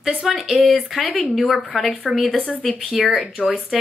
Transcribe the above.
This one is kind of a newer product for me. This is the Pure Joystick.